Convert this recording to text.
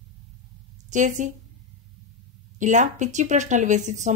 చేసి ఇలా పిచ్చి ప్రశ్నలు వేసి.